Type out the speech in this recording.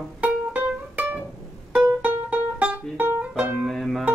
Ipanema.